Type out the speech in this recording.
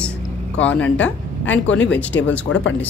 Corn అంట, and కొన్ని vegetables కూడా పండిస్తారు.